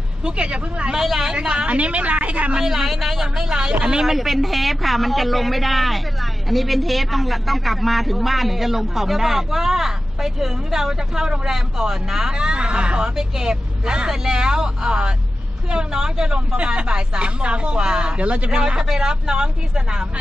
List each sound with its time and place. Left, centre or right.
0.2 s speech: right
0.9 s speech: centre
1.3 s speech: right
1.7 s a woman's voice: right
2.5 s speech: centre
4.0 s a man's voice: centre